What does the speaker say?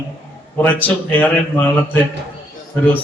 കുറച്ചു ഏറെ നാളത്തെ ഒരു.